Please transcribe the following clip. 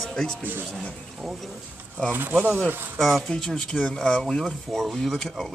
8 speakers in it. Okay. What other features were you looking for? Were you looking?